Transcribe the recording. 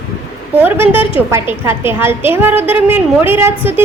પોરબંદર ચોપાટી ખાતે હાલ તહેવારો દરમિયાન મોડી રાત સુધી.